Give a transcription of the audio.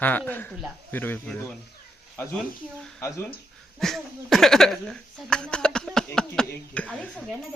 हा. फिरवेल तुला. हे फिरवेल फिरवेल. दोन. अजून अजून. सगळ्यांना वाटलं. एक घे, एक घे. अरे, सगळ्यांना.